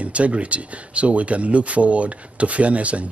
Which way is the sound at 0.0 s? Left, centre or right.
Right.